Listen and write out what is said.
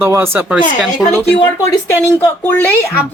দেওয়া আছে, আপনারা স্ক্যান করলেও QR code scanning করলেই।